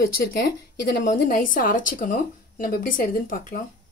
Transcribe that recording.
வச்சுருக்கேன். இதை நம்ம வந்து நைஸாக அரைச்சிக்கணும். நம்ம எப்படி செய்யறதுன்னு பார்க்கலாம்.